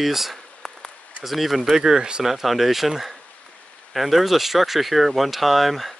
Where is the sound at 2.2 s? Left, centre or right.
Centre.